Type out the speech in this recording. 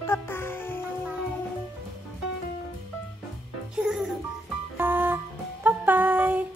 빠빠이. 빠빠이.